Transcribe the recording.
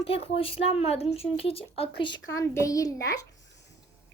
Pek hoşlanmadım çünkü hiç akışkan değiller.